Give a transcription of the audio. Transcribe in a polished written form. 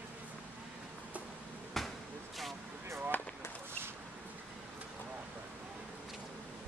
It's calm. It'll be alright if you got like.